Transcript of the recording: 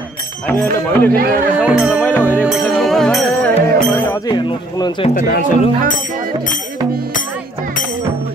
हामी अहिले भैलो खेलिरहेका छौँ र रमाइलो भइरहेको छ गाउँघरमा। तपाईँले अझै हेर्नु सक्नुहुन्छ यस्ता डान्सहरू।